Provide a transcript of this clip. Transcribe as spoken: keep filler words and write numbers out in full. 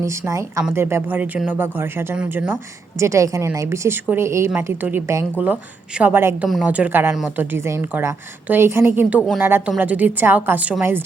জিনিস নাই আমাদের ব্যবহারের জন্য বা ঘর সাজানোর জন্য যেটা এখানে নাই। বিশেষ করে এই মাটির তৈরি ব্যাংকগুলো সবার একদম নজর কাড়ার মতো ডিজাইন করা। তো এখানে কিন্তু ওনারা তোমরা যদি চাও কাস্টমাইজ।